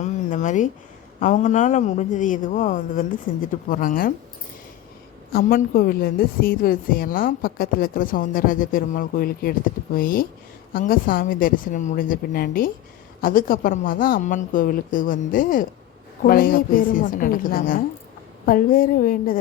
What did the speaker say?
இந்த மாதிரி அவங்களால முடிஞ்சது எதுவோ அது வந்து செஞ்சுட்டு போகிறாங்க. அம்மன் கோவிலேருந்து சீர்வரிசையெல்லாம் பக்கத்தில் இருக்கிற சௌந்தரராஜ பெருமாள் கோவிலுக்கு எடுத்துகிட்டு போய் அங்கே சாமி தரிசனம் முடிஞ்ச பின்னாடி அதுக்கப்புறமா தான் அம்மன் கோவிலுக்கு வந்து குழந்தை பேறு மட்டும் நடக்குதுங்க. இல்லாமல் பல்வேறு வேண்டுதல்.